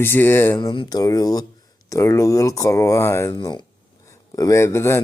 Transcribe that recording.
കൃഷി കാരണം തൊഴിലുകൾ കുറവായിരുന്നു. വേതനം.